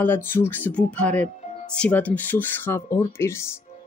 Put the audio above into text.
ზურგს ვუფარებ, ცივად მსუსხავ ორ პირს.